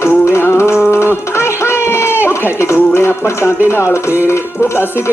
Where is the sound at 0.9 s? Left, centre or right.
Left.